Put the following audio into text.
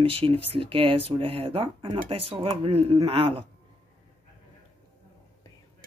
ماشي نفس الكاس ولا هذا، أنا عطيته غير بالمعالق.